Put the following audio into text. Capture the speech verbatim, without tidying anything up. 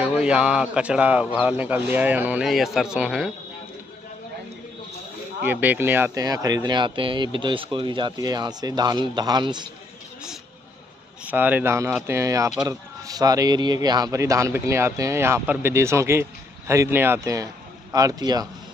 देखो यहाँ कचरा बाहर निकाल दिया है उन्होंने। ये सरसों है, ये बेचने आते हैं, खरीदने आते हैं। ये विदेश को भी जाती है यहाँ से। धान धान सारे धान आते हैं यहाँ पर, सारे एरिए के यहाँ पर ही धान बिकने आते हैं। यहाँ पर विदेशों के खरीदने आते हैं आड़तिया।